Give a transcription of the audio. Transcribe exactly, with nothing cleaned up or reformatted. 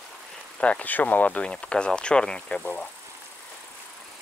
Так, еще молодую не показал. Черненькая была.